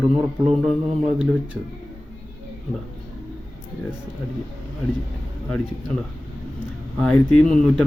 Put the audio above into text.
ഉറപ്പുള്ളതുകൊണ്ടാണ് നമ്മളതിൽ വെച്ചത്. കണ്ടോ? യെസ്, അടിച്ച് അടിച്ച് അടിച്ച്. കണ്ടോ? 1300.